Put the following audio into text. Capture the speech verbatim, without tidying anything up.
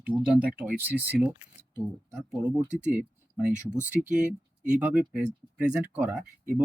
দুর্দান্ত একটা web series ছিল। তো তার পরবর্তীতে মানে শুভশ্রীকে এইভাবে প্রেজেন্ট করা এবং।